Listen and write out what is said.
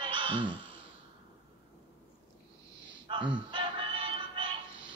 Mm. Mm.